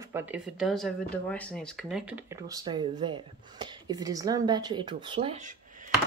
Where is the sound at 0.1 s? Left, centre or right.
Centre.